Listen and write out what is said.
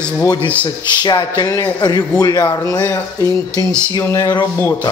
Производится тщательная, регулярная, интенсивная работа.